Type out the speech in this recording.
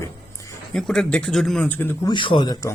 অঙ্কটা দেখতে জটিল মনে হচ্ছে, কিন্তু খুবই সহজ একটা।